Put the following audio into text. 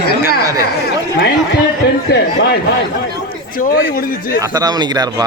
Ninth 10th bye. அசராம நிற்கிறாருப்பா.